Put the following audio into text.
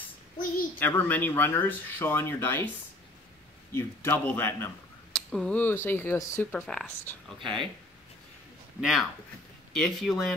Ever many runners show on your dice, you double that number. Ooh, so you could go super fast. Okay. Now, if you land